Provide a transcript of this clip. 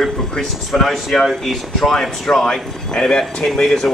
For Chris Svanosio is Triumph Stride, and about 10 metres away.